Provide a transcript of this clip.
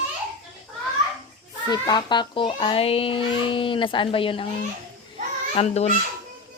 Si Papa ko ay nasaan ba yun ang andun?